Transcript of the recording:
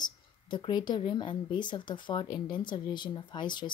The crater rim and base of the fault indents a region of high stress.